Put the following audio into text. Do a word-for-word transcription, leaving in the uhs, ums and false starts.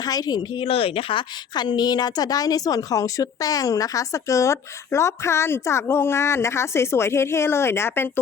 ให้ถึงที่เลยนะคะ คันนี้นะจะได้ในส่วนของชุดแต่งนะคะ สเกิร์ตรอบคันจากโรงงานนะคะ สวยๆเท่ๆเลยนะเป็น